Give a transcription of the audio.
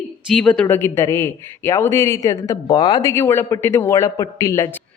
ಜೀವ ತೊಡಗಿದ್ದರೆ, ಯಾವುದೇ ರೀತಿಯಾದಂಥ ಬಾಧೆಗೆ ಒಳಪಟ್ಟಿದೆ, ಒಳಪಟ್ಟಿಲ್ಲ.